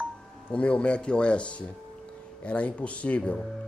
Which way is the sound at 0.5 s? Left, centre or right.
Left.